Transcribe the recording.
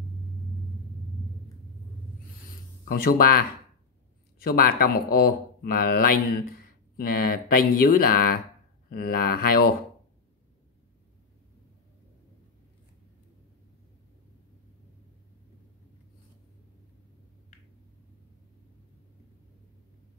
Con số 3, số 3 trong một ô mà lên trên dưới là hai ô.